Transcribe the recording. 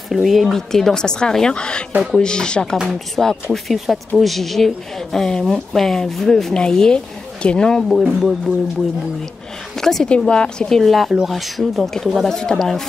Oyebi te, donc ça sera rien ya kojugeaka motu so akufi, soit bojuge veuve na ye ke non, boye boye boye boye boye. En tout cas, c'était là Laura Chou. Donc toza basuite ya.